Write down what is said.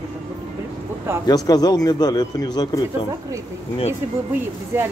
Вот так. Я сказал, мне дали, это не в закрытом. Это закрытый. Нет. Если бы вы взяли.